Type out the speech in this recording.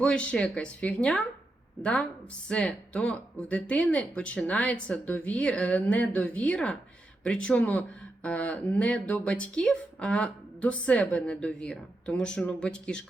Або ще якась фігня, да, все, то в дитини починається недовіра, причому не до батьків, а до себе недовіра. Тому що, ну, батьки ж.